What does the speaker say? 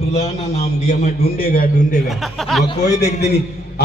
टुलाना नाम दिया, मैं ढूंढेगा ढूंढेगा, मैं कोई देखते नहीं।